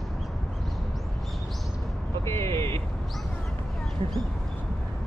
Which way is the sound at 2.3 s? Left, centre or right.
Left.